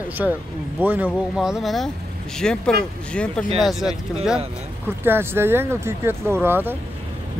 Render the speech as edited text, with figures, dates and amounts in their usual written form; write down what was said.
O'sha bo'yni bo'g'mali mana jemper nimasi tikilgan. Kurtkani ichida yengil kiyib ketilaveradi.